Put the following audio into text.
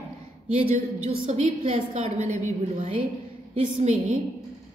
ये जो सभी फ्लैश कार्ड मैंने अभी बुलवाए, इसमें।